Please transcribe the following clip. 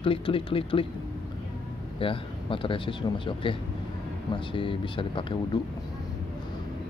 Klik klik klik klik. Ya, water resist juga masih oke, masih bisa dipakai wudhu.